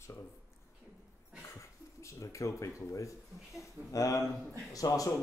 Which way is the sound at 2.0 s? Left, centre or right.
Left.